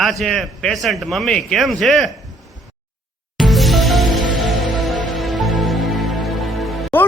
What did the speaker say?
આ છે patient mummy, કેમ છે?